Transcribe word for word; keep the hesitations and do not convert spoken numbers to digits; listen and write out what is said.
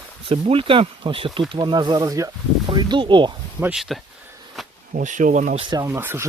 Цибулька. Ось тут вона, зараз я пройду. О, бачите? Ось вона вся у нас вже.